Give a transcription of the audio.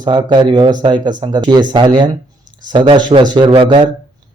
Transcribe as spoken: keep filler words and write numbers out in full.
ಸಹಕಾರಿ ವ್ಯಾವಸಾಯಿಕ ಸಂಘದ ಎ ಸಾಲಿಯನ್, ಸದಾಶಿವ ಶೇರ್ವಾಗರ್.